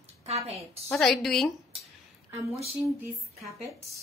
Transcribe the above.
Carpet. What are you doing? I'm washing this carpet.